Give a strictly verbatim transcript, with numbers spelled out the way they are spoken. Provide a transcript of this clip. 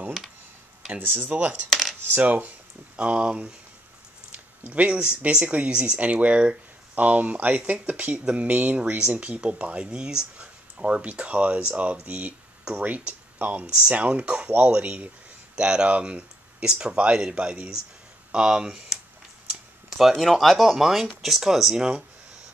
And this is the left. So, um, you can basically use these anywhere. Um, I think the pe the main reason people buy these are because of the great um, sound quality that um, is provided by these. Um, but, you know, I bought mine just 'cause, you know.